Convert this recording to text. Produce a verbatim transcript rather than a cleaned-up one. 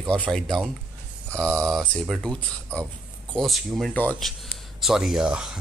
एक और fight down, Sabre Tooth, of course Human Torch, sorry.